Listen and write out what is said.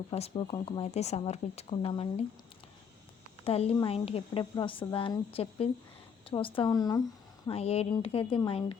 పసుపు కుంకుమ అయితే సమర్పించుకున్నామండి. తల్లి మా ఇంటికి ఎప్పుడెప్పుడు వస్తుందా అని చెప్పి చూస్తూ ఉన్నాం. 7ంటికి అయితే మా ఇంటికి.